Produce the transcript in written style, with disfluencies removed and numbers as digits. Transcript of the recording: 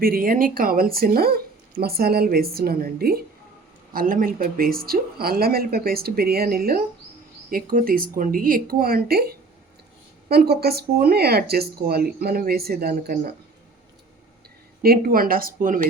బిర్యానీ కావాల్సిన మసాలాలు వేస్తున్నానండి. అల్లం వెల్లిపాయ పేస్ట్. అల్లం వెల్లిపాయ పేస్ట్ బిర్యానీలో ఎక్కువ తీసుకోండి. ఎక్కువ అంటే మనకు ఒక స్పూన్ యాడ్ చేసుకోవాలి మనం వేసేదానికన్నా. నేను 2.5 స్పూన్.